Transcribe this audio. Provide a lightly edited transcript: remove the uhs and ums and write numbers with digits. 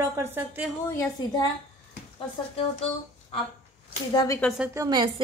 कर सकते हो या सीधा कर सकते हो, तो आप सीधा भी कर सकते हो। मैं ऐसे।